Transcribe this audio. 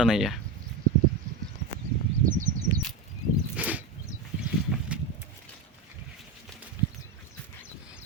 नाही आहे.